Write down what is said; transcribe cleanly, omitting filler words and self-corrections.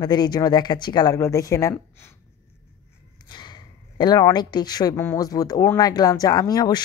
আপনাদের এই জন্য দেখাচ্ছি, কালারগুলো দেখে নেন। এগুলো অনেক টেকসই এবং মজবুত। ওড়না গ্লাঞ্জা আমি অবশ্য।